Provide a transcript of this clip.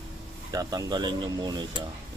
Tatanggalin nyo muna siya.